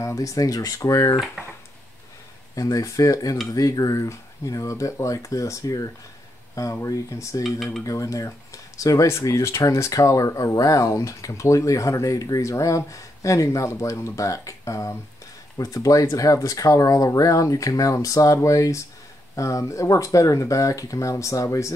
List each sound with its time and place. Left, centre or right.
0.0 s speech: left
2.5 s speech: left
7.4 s speech: centre
7.8 s speech: left
9.0 s speech: left